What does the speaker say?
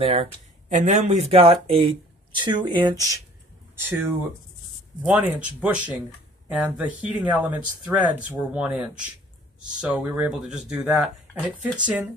There. And then we've got a 2-inch to 1-inch bushing, and the heating element's threads were 1 inch. So we were able to just do that, and it fits in.